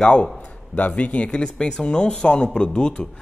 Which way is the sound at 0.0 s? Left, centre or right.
Centre.